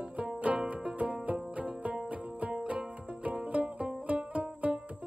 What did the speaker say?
(no speech)